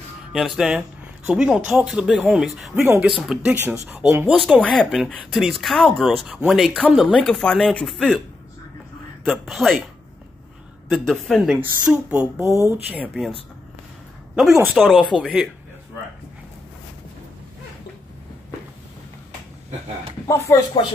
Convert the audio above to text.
You understand? So we're going to talk to the big homies. We're going to get some predictions on what's going to happen to these Cowgirls when they come to Lincoln Financial Field to play the defending Super Bowl champions. Now we're going to start off over here. That's right. My first question.